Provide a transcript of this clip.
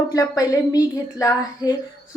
उठल्या पहिले मी घेतला आहे.